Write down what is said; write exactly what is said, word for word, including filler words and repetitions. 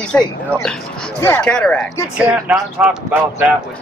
See. Yeah. Cataract. Good You can't not talk about that with.